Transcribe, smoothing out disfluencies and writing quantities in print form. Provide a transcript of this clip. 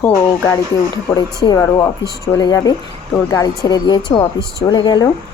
ও গাড়িতে উঠে পড়েছে, এবার ও অফিস চলে যাবে। তো ওর গাড়ি ছেড়ে দিয়েছে, ও অফিস চলে গেল।